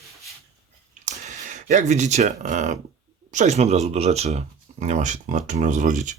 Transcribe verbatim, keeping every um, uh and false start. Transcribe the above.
Jak widzicie, e, przejdźmy od razu do rzeczy. Nie ma się tu nad czym rozwodzić.